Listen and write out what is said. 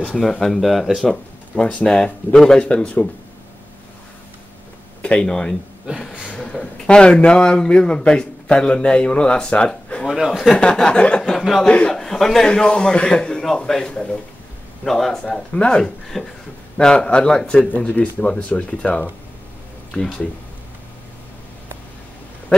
It's not, and it's not my snare. The double bass pedal's called K9. I don't know, I'm giving my bass pedal a name, I'm not that sad. Why not? Not that sad. I've named all my kids and not the bass pedal. Not that sad. No. Now, I'd like to introduce the Modern Storage guitar. Beauty.